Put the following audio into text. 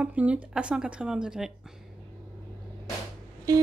Minutes à 180 degrés. Et